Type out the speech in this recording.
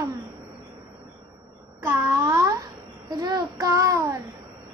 Car, car.